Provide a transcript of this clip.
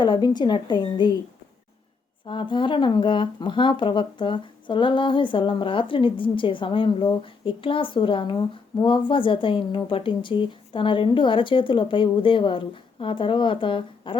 లభించినట్టయింది. సాధారణంగా మహాప్రవక్త సల్లల్లాహు అలైహి వసల్లం రాత్రి నిద్రించే సమయంలో ఇఖ్లాస్ సూరాను, ముఅవ్వజతైన్ను పఠించి తన రెండు అరచేతులపై ఊదేవారు. ఆ తరువాత అర.